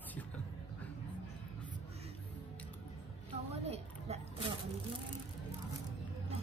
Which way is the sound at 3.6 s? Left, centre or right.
Centre.